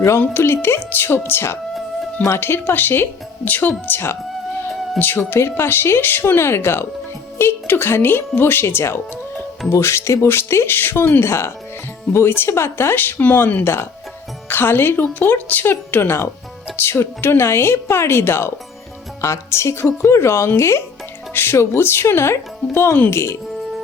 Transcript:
রংতুলিতে ঝোপঝাপ, মাঠের পাশে ঝোপঝাপ, ঝোপের পাশে সোনারগাঁও, একটুখানি বসে যাও। বসতে বসতে সন্ধ্যা, বইছে বাতাস মন্দা, খালের উপর ছোট্ট নাও, ছোট্ট নায়ে পাড়ি দাও, আঁকছে খুকু রঙে, সবুজ সোনার বঙ্গে।